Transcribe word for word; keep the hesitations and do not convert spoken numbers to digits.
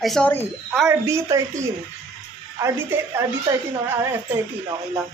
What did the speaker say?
Ay, sorry, R B thirteen. R B, R B thirteen or R F thirteen, okay lang.